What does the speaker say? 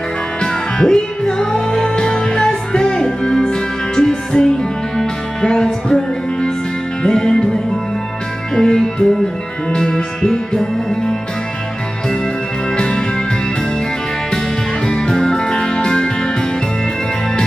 We've no less days to sing God's praise than when we first begun.